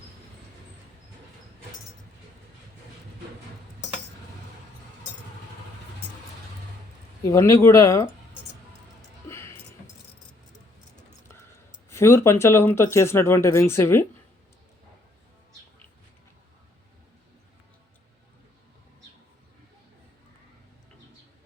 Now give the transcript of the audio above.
ఇవన్నీ కూడా ప్యూర్ పంచలోహంతో చేసినటువంటి రింగ్స్ ఇవి.